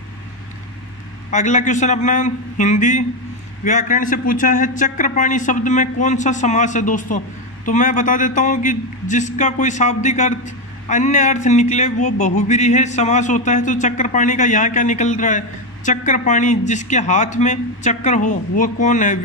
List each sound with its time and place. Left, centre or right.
1.3 s a man's voice: centre